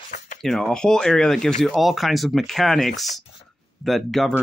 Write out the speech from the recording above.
You know, a whole area that gives you all kinds of mechanics that govern